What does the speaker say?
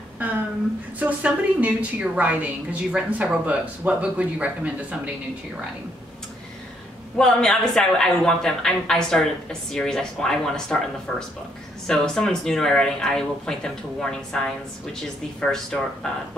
So somebody new to your writing, because you've written several books, what book would you recommend to somebody new to your writing? Well, I mean, obviously I would want them, I started a series, I want to start in the first book. So if someone's new to my writing, I will point them to Warning Signs, which is the first book.